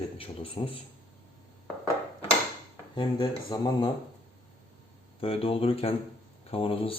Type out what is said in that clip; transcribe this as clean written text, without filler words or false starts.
Etmiş olursunuz. Hem de zamanla böyle doldururken kavanozun